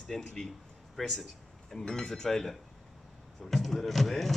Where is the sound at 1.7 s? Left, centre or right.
Centre.